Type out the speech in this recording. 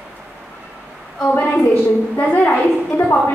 Urbanization. There's a rise in the population.